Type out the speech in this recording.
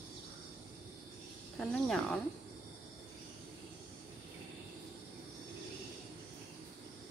Thân nó nhỏ lắm.